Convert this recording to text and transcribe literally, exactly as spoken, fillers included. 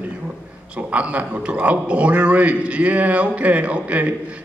New York. So I'm not no tourist. I was born and raised. Yeah, okay, okay.